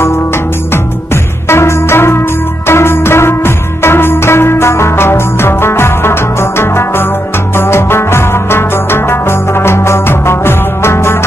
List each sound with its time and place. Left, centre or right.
1.5 s music: left